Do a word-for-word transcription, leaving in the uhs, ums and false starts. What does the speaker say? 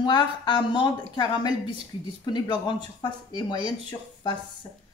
Noir, amande, caramel, biscuit. Disponible en grande surface et moyenne surface.